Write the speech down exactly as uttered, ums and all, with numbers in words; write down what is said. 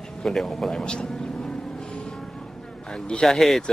訓練を行いました。二社並列。